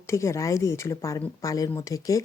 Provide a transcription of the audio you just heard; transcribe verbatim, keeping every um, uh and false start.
থেকে রায় দিয়েছিল পালেরমো থেকে।